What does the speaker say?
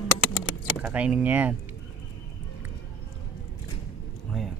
Kakainin niya yan. Oh, yan.